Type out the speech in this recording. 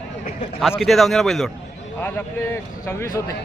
आज किती आहे दावणीला बैलजोड? आज आपले 26 होते.